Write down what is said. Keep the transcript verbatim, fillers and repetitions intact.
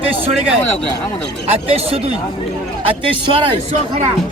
তেইশশো টাকা আর তেইশশো দুই আর তেইশশো আড়াই।